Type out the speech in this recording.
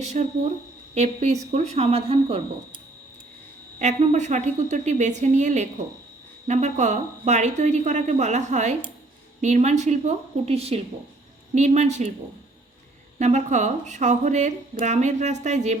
বীরেশ্বরপুর FP school সমাধান করব। 1 নম্বর, সঠিক উত্তরটি বেছে নিয়ে লেখো। নাম্বার ক, বাড়ি তৈরি করাকে বলা হয় নির্মাণ শিল্প, কুটির শিল্প, নির্মাণ শিল্প। নাম্বার খ, শহরের গ্রামের রাস্তায় যে